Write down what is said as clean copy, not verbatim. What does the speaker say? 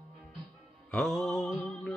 On.